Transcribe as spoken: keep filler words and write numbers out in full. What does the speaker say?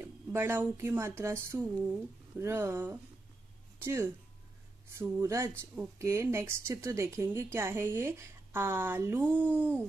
बड़ा ऊ की मात्रा सू र च, सूरज। ओके, नेक्स्ट चित्र देखेंगे, क्या है ये? आलू।